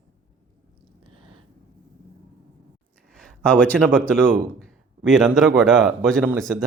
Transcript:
ఆ వచ్చిన భక్తులు వీరందరూ కూడా భోజనమును సిద్ధం.